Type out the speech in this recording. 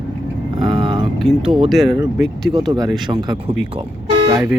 কিন্তু ওদের ব্যক্তিগত গাড়ির সংখ্যা খুবই কম, প্রাইভেট।